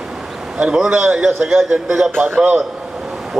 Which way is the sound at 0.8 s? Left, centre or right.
Centre.